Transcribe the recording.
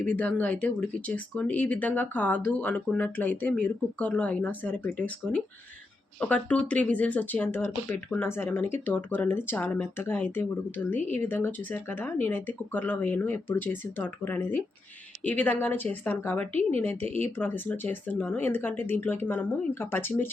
ఈ విధంగా అయితే ఉడికించేసుకోండి. ఈ విధంగా కాదు అనుకున్నట్లయితే మీరు కుక్కర్లో అయినా సరే పెట్టేసుకొని ఒక 2-3 విజిల్స్ వచ్చేంత వరకు పెట్టుకున్నా సరే మనకి తోటకూర అనేది చాలా మెత్తగా అయితే ఉడుకుతుంది. ఈ విధంగా చూసారు కదా, నేనైతే కుక్కర్లో వేయను. ఎప్పుడు చేసిన తోటకూర అనేది ఈ విధంగానే చేస్తాను కాబట్టి నేనైతే ఈ ప్రాసెస్లో చేస్తున్నాను. ఎందుకంటే దీంట్లోకి మనము ఇంకా పచ్చిమిర్చి.